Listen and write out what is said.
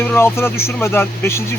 Devrin altına düşürmeden 5.